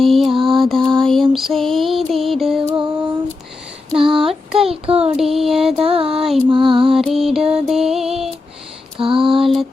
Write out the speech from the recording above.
ஆதாயம் செய்திடுவோம். நாட்கள் கொடியதாய் மாறிடுதே. கால.